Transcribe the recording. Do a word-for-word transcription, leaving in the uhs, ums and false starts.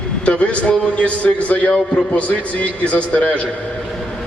Та висловлені з цих заяв пропозиції і застереження.